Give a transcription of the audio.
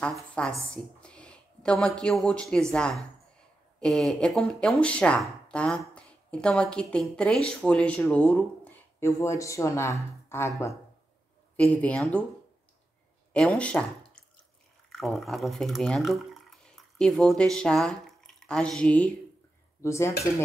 A face. Então, aqui eu vou utilizar, é um chá, tá? Então, aqui tem 3 folhas de louro, eu vou adicionar água fervendo, é um chá, ó, água fervendo, e vou deixar agir 200 ml.